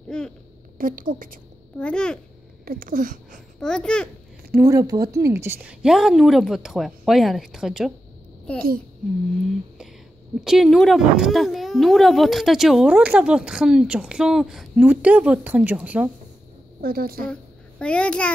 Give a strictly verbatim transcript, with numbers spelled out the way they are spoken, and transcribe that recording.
Будахгүй гэж. Будна. Будахгүй. Будна. Нүүрээ будна гэж шүү дээ. Яагаад нүүрээ будах вэ? Гоё харагдах гэж үү? Тийм. Чи нүүрээ будахдаа нүүрээ будахдаа чи уруулаа будах нь чухал уу? Нүдээ будах нь чухал уу? Уруулаа. Уруулаа.